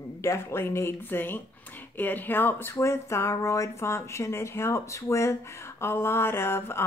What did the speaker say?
Definitely need zinc. It helps with thyroid function. It helps with a lot of